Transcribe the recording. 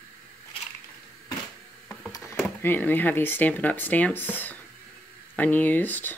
All right, then we have these Stampin' Up! Stamps, unused.